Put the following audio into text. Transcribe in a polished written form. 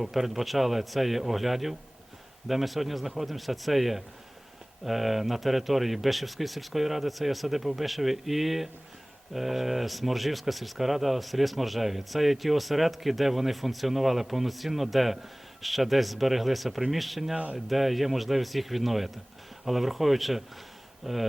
Передбачали, це є Оглядів, де ми сьогодні знаходимося, це є на території Бишівської сільської ради, це є садиба в Бишеві, і Сморжівська сільська рада в селі Сморжеві. Це є ті осередки, де вони функціонували повноцінно, де ще десь збереглися приміщення, де є можливість їх відновити. Але враховуючи